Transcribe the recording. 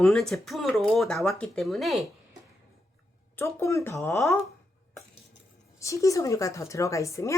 먹는 제품으로 나왔기 때문에 조금 더 식이섬유가 더 들어가 있으면.